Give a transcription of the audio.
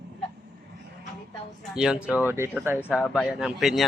Yun, so dito tayo sa bayan ng Piñan.